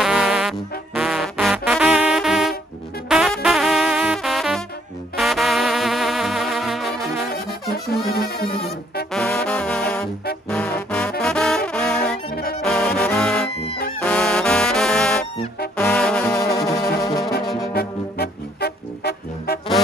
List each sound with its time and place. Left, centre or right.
0.0 s trombone: centre
3.1 s music: centre
5.1 s brass instrument: centre
7.7 s music: left
9.1 s music: centre
12.6 s trombone: centre
14.0 s music: centre
15.8 s trombone: centre
16.5 s music: centre
17.7 s music: left